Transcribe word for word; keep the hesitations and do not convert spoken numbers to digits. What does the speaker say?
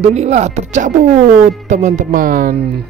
Alhamdulillah tercabut teman-teman.